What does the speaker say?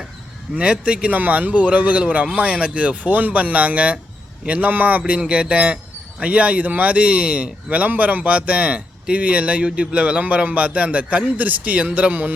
நேற்றுக்கு நம்ம அன்பு உறவுகள் ஒரு அம்மா எனக்கு ஃபோன் பண்ணாங்க. என்னம்மா அப்படின்னு கேட்டேன். ஐயா, இது மாதிரி விளம்பரம் பார்த்தேன், டிவியில் யூடியூப்பில் விளம்பரம் பார்த்தேன், அந்த கண் திருஷ்டி எந்திரம் ஒன்று.